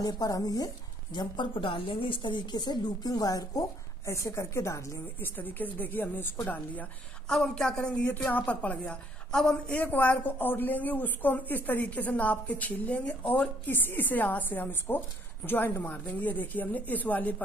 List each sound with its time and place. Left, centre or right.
0.0 s speech: left
1.1 s speech: left
4.0 s speech: left
5.2 s speech: left
7.2 s a woman's voice: centre
8.0 s speech: left
9.3 s a woman's voice: centre
9.7 s speech: left